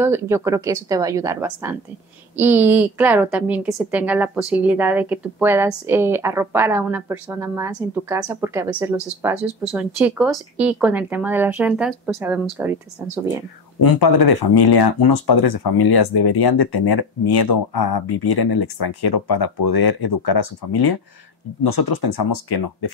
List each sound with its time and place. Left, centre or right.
0.0 s a woman's voice: centre
13.7 s speech: left